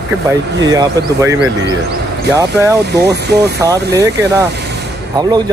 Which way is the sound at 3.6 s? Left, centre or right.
Centre.